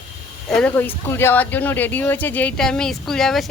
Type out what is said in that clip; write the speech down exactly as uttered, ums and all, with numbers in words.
এ দেখো, স্কুল যাওয়ার জন্য রেডি হয়েছে, যেই টাইমে স্কুল যাবে।